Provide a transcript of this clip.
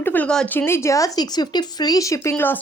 బ్యూటిఫుల్గా వచ్చింది. Just 650 free షిప్పింగ్లో.